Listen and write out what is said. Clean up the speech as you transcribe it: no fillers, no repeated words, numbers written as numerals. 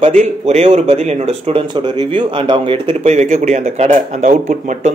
பதில் ஒரே ஒரு பதில், என்னோட ஸ்டூடெண்ட்ஸோட ரிவ்யூ அண்ட் அவங்க எடுத்துகிட்டு போய் வைக்கக்கூடிய அந்த கடை, அந்த அவுட்புட் மட்டும்.